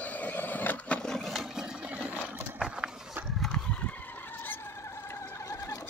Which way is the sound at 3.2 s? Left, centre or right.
Right.